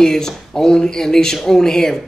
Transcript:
Kids only, and they should only have